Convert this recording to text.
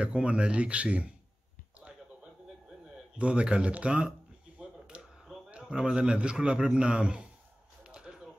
Ακόμα να λήξει 12 λεπτά. Τα πράγματα είναι δύσκολα, πρέπει να